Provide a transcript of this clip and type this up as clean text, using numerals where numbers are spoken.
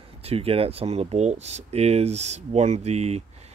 To get at some of the bolts is one of the